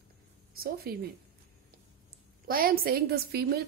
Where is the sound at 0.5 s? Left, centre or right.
Right.